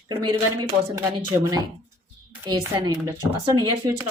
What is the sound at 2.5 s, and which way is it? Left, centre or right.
A woman's voice, centre.